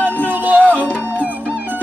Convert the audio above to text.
النغو.